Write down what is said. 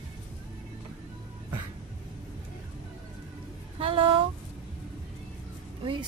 Halo. Wih.